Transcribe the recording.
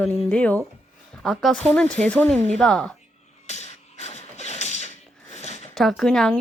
인데요. 아까 손은 제 손입니다. 자, 그냥.